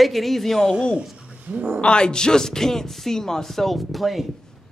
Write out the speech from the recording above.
Take it easy on who? I just can't see myself playing.